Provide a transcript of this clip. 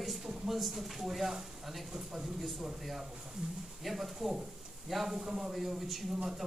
Res toliko manj sladkorja, a ne, kot pa druge sorte jabolka. Je pa tako, jabolka imajo večinoma tam.